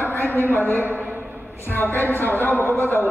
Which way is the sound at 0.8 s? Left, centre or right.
Right.